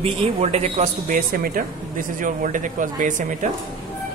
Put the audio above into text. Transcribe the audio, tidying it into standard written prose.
VBE, voltage across to base emitter. This is your voltage across base emitter.